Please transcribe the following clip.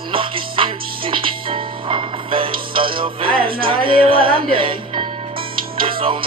I have no idea what I'm doing.